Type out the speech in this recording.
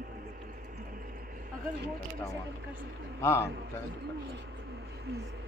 अगर हो तो रिसेटल कर सकते हैं। हाँ, होता है तो करता है।